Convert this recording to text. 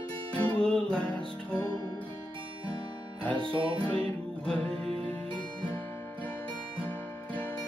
To a last hope I saw fade away.